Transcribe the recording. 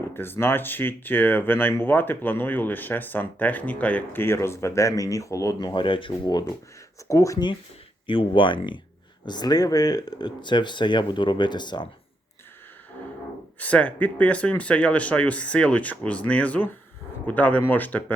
Значить, винаймувати планую лише сантехніка, який розведе мені холодну гарячу воду в кухні і у ванні. Зливи, це все я буду робити сам. Все, підписуємося, я лишаю ссылочку знизу, куди ви можете.